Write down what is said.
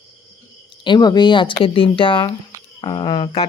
এভাবেই আজকের দিনটা।